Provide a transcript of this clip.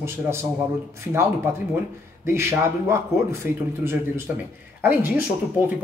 Consideração o valor final do patrimônio deixado e o acordo feito entre os herdeiros também. Além disso, outro ponto